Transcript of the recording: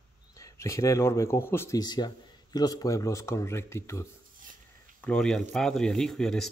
Regirá el orbe con justicia y los pueblos con rectitud. Gloria al Padre, y al Hijo y al